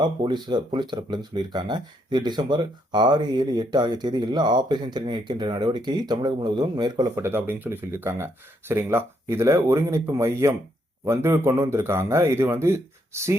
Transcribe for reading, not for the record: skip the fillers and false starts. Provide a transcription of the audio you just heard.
Police தரப்புலேருந்து சொல்லியிருக்காங்க. இது டிசம்பர் 6, 7, 8 ஆகிய தேதிகளில் ஆபரேஷன் திரை இருக்கின்ற நடவடிக்கை தமிழகம் முழுவதும் மேற்கொள்ளப்பட்டது அப்படின்னு சொல்லியிருக்காங்க. சரிங்களா? இதில் ஒருங்கிணைப்பு மையம் வந்து கொண்டு வந்திருக்காங்க. இது வந்து